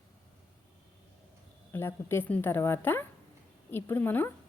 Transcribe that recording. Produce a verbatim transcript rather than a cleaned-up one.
ఇలా కుట్టేసిన తర్వాత ఇప్పుడు మనం